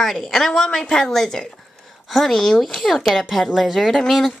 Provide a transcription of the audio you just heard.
And I want my pet lizard. Honey, we can't get a pet lizard. I mean,